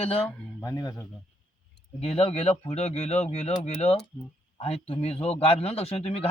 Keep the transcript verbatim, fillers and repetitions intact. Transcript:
गेलं. भांडी घासायचं. गेलो गेलो पुढं गेलो गेलो गेलो आणि तुम्ही जो गायब झाला ना दक्षिण तुम्ही.